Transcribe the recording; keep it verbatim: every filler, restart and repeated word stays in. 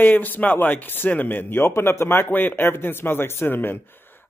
Smelled like cinnamon. You open up the microwave, everything smells like cinnamon.